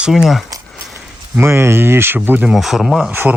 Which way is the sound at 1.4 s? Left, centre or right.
Right.